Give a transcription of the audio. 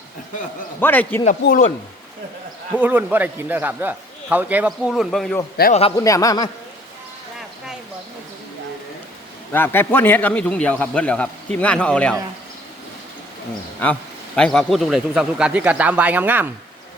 บ่ได้กินละปูรุ่น ปูรุ่นบ่ได้กินเด้อครับเด้อเข้าใจว่าปูรุ่นเบิ่งอยู่ แต่ว่าครับคุณแม่มามา ลาบไก่บ่มีถุงเดียว ลาบไก่ป่นเห็ดก็มีถุงเดียวครับเบิดแล้วครับทีมงานเขาเอาแล้ว เอาไปขอบคุณทุกเลยทุกสับทุกการที่กระตามวายงามๆ